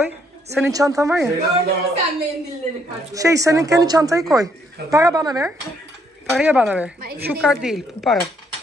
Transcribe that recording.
Senin çantan var ya. Gördün mü sen mendilleri kartları? Şey, senin kendi çantayı koy. Para bana ver. Parayı bana ver. Şu kart değil, bu para.